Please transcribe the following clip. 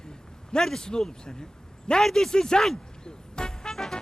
Neredesin oğlum sen? He? Neredesin sen?